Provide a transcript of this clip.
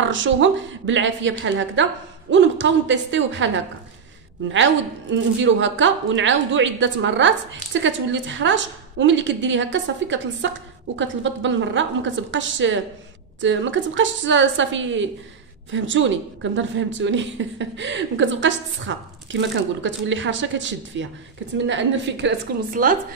نحرشوهم بالعافية بحال هكذا ونبقاو نتيستيو بحال هكا، نعاود نديرو هكا ونعاودو عده مرات حتى كتولي تحراش. وملي كديري هكا صافي كتلصق وكتلبط بالمرة وما كتبقاش صافي. فهمتوني؟ كنظن فهمتوني. ما كتبقاش تسخى كما كنقولوا، كتولي حرشه كتشد فيها. كنتمنى ان الفكرة تكون وصلات.